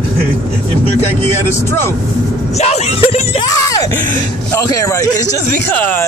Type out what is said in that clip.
You look like you had a stroke. No, yeah. Okay, right. It's just because.